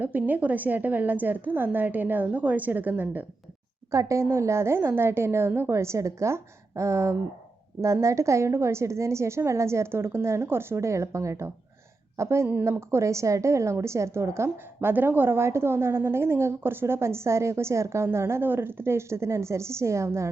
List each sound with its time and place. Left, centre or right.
0.0 s a woman's voice: right
3.9 s a woman's voice: right
5.7 s a woman's voice: right
15.4 s a woman's voice: right